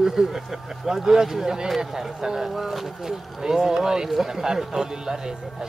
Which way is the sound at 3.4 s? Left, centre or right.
Centre.